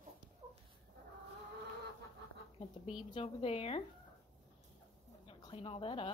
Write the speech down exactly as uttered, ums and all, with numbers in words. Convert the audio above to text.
Got the beebs over there. I'm gonna clean all that up.